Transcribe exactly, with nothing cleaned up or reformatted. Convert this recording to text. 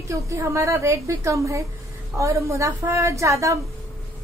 क्योंकि हमारा रेट भी कम है और मुनाफा ज़्यादा।